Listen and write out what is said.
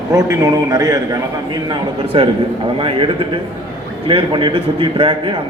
Protein உணவு நிறைய இருக்குது. அதனால தான் மீன்னா அவ்வளோ பெருசாக இருக்குது. அதெல்லாம் எடுத்துகிட்டு கிளியர் பண்ணிவிட்டு சுற்றி ட்ராக்கு அந்த.